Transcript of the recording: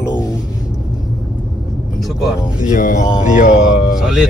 Support. Iya, iya. Solid.